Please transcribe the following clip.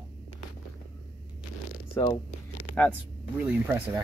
So that's really impressive.